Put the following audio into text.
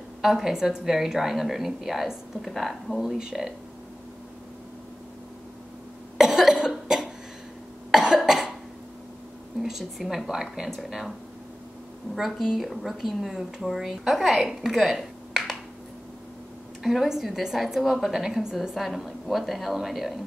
Okay, so it's very drying underneath the eyes. Look at that. Holy shit. You should see my black pants right now. Rookie, rookie move, Tori. Okay, good. I can always do this side so well, but then it comes to this side and I'm like, what the hell am I doing?